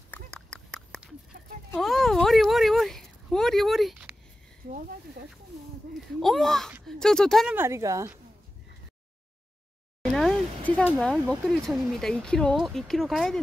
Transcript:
워리, 워리, 워리, 워리, 워리. 어머, 저거 좋다는 말이가. 여기는 지산마을 먹거리촌입니다. 2km, 2km 가야.